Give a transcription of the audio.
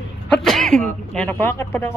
Enak banget pada.